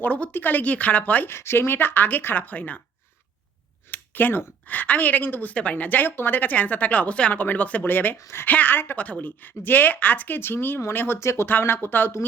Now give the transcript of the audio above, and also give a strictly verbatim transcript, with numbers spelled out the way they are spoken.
পরবর্তীকালে গিয়ে খারাপ হয়, সেই মেয়েটা আগে খারাপ হয় না কেন? আমি এটা কিন্তু বুঝতে পারি না। যাই হোক, তোমাদের কাছে অ্যান্সার থাকলে অবশ্যই আমার কমেন্ট বক্সে বলে যাবে। হ্যাঁ, আর একটা কথা বলি, যে আজকে ঝিমির মনে হচ্ছে কোথাও না কোথাও তুমি।